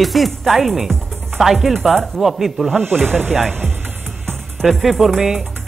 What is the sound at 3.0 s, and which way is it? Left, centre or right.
Speech, right.